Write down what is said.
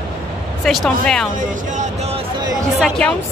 Vocês estão vendo? Isso aqui é um